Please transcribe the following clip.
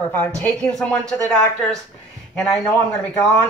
Or if I'm taking someone to the doctor's and I know I'm going to be gone.